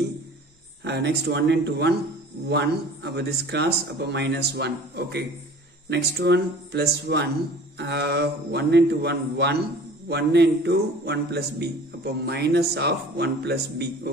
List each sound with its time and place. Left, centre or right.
0.8 s a man's voice: right